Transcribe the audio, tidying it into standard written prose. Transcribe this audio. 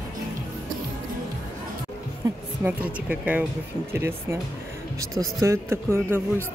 Смотрите, какая обувь интересная. Что стоит такое удовольствие?